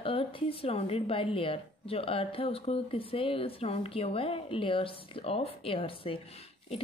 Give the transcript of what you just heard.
Earth is surrounded by layer. जो अर्थ है उसको किससे सराउंड किया हुआ है? Layers of air से। It